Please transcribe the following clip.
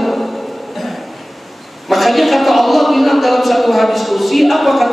Makanya kata Allah bilang dalam satu hadis qudsi, apa kata